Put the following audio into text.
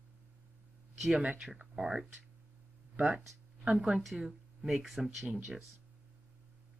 geometric art, but I'm going to make some changes.